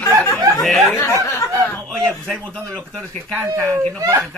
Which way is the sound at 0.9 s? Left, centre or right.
Left.